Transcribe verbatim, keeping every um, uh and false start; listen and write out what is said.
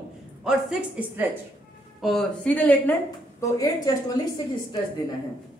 और six stretch, और सीधे लेटना है तो eight chest only six stretch देना है।